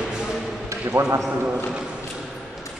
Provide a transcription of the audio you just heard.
Gewonnen hast du.